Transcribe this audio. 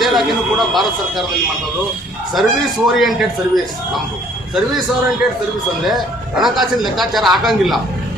ಇಲಾಖೆನೂ ಕೂಡ ಭಾರತ ಸರ್ಕಾರದಲ್ಲಿ ಮಾಡ್ತದ್ದು. Service oriented service ನಮ್ಮದು. Service oriented service ಅಂದರೆ ಹಣಕಾಸಿನ ಲೆಕ್ಕಾಚಾರ ಹಾಕಂಗಿಲ್ಲ.